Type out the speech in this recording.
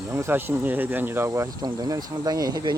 명사십리 해변이라고 할 정도면 상당히 해변이